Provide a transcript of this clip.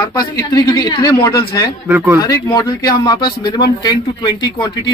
हमारे पास इतनी, क्योंकि इतने मॉडल्स हैं, बिल्कुल। हर एक मॉडल के हमारे पास minimum 10 to 20 quantity.